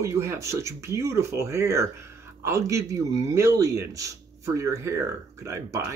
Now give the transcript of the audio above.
You have such beautiful hair. I'll give you millions for your hair. Could I buy